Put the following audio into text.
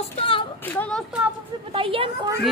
दोस्तों आप भी बताइए हम कौन।